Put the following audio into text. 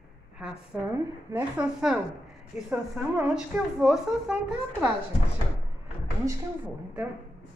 Ração, né, Sansão? E Sansão, aonde que eu vou, Sansão tá atrás, gente. Onde que eu vou? Então,